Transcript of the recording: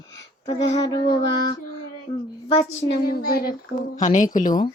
16వ వచనము వరకు. అనేకులు.